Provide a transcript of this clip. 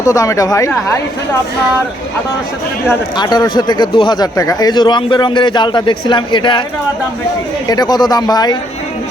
কত দাম এটা ভাই? হাইট হলো আপনার 1800 থেকে 2000। 1800 থেকে 2000 টাকা। এই যে রং বেরঙের এই জালটা দেখছিলাম, এটা এটা আবার দাম বেশি। এটা কত দাম ভাই?